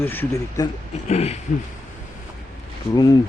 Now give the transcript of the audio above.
Şu delikten durum.